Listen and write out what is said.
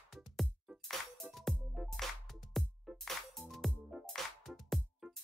(no speech)